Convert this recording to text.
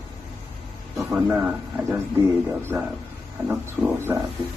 But for now, I just did observe. I not to observe.